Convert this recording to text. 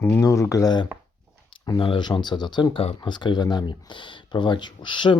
Nurgle należące do Tymka z Skavenami prowadził Szymon.